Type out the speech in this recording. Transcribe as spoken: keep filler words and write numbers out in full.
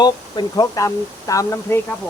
เป็นครกตำตำน้ำพริกครับผม